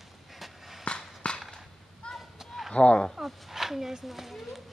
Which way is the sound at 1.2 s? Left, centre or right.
Left.